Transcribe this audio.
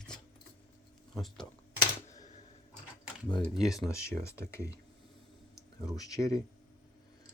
Ось так. Є у нас ще ось такий руж черрі.